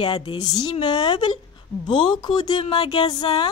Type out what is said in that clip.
Y a des immeubles, beaucoup de magasins.